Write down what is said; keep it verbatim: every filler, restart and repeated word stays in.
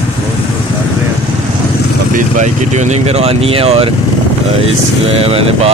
अभी इस बाइक की ट्यूनिंग करवानी है और इसमें मैंने।